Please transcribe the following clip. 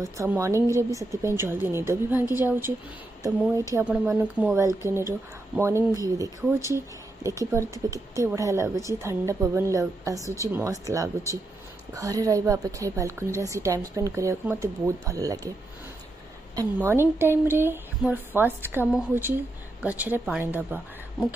ମର୍ଣ୍ଣିଂରେ ବି ସେଥିପାଇଁ ଜଲ୍ଦି ନିଦ ବି ଭାଙ୍ଗି ଯାଉଛି। ତ ମୁଁ ଏଇଠି ଆପଣମାନଙ୍କୁ ମୋ ବାଲକୋନିରୁ ମର୍ଣ୍ଣିଂ ଭ୍ୟୁ ଦେଖାଉଛି। ଦେଖିପାରୁଥିବେ କେତେ ବଢ଼ିଆ ଲାଗୁଛି, ଥଣ୍ଡା ପବନ ଆସୁଛି, ମସ୍ତ ଲାଗୁଛି। ଘରେ ରହିବା ଅପେକ୍ଷା ବାଲକୋନିରେ ଆସି ଟାଇମ୍ ସ୍ପେଣ୍ଡ କରିବାକୁ ମୋତେ ବହୁତ ଭଲ ଲାଗେ। ଆଣ୍ଡ ମର୍ଣ୍ଣିଂ ଟାଇମ୍ରେ ମୋର ଫାର୍ଷ୍ଟ କାମ ହେଉଛି ଗଛରେ ପାଣି ଦେବା। ମୁଁ।